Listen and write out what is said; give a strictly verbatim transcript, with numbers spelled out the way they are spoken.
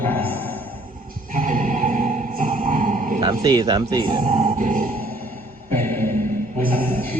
ถ้าเป็นไปได้ subprime สามสี่สามสี่ เป็นบริษัทสินเชื่อ